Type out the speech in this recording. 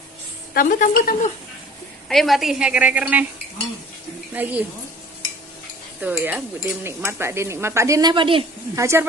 Tambah, tambah, tambah. Ayo Mbak Ti, eker-eker nih. Lagi. Tuh ya, Bude nikmat, Pak De nikmat. Pak De nih, Pak De. Hajar.